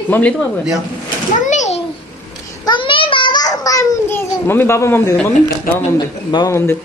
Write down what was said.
मम ले तो बाबू। मम्मी मम्मी बाबा मम दे दो। मम्मी बाबा मम दे दो। मम्मी बाबा मम दे, बाबा मम दे।